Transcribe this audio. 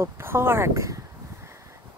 Park.